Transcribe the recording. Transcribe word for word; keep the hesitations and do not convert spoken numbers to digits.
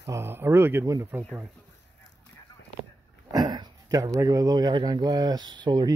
Uh, a really good window for the price. Got regular low argon glass, solar heat.